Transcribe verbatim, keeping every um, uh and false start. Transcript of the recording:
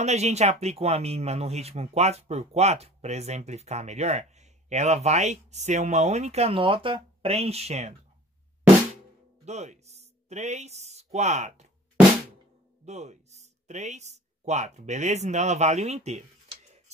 Quando a gente aplica uma mínima no ritmo quatro por quatro, para exemplificar melhor, ela vai ser uma única nota preenchendo. dois, três, quatro. um, dois, três, quatro. Beleza? Então ela vale o inteiro.